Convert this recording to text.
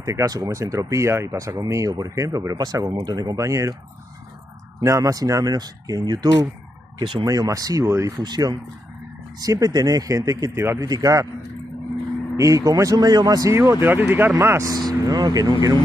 Este caso, como es Entropía, y pasa conmigo, por ejemplo, pero pasa con un montón de compañeros, nada más y nada menos que en YouTube, que es un medio masivo de difusión, siempre tenés gente que te va a criticar. Y como es un medio masivo, te va a criticar más, ¿no? Que en un